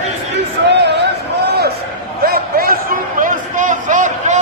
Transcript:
Στις ζωές μας δεν παίζουμε στα ζάρια.